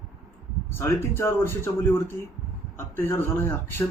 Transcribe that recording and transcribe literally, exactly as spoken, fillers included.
साडेतीन चार वर्षाच्या मुलीवरती अत्याचार झाला हे अक्षम्य.